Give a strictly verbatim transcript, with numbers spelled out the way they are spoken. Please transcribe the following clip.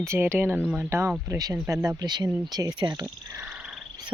Caesarean అనమాట operation, పెద్ద operation చేశారు. సో.